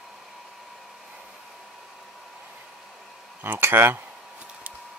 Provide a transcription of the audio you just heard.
Okay.